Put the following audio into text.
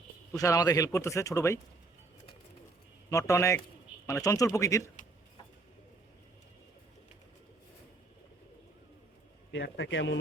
তুষার আমাদের হেল্প করতেছে, ছোট ভাই। নটটা অনেক মানে চঞ্চল প্রকৃতির। পেয়ারটা কেমন?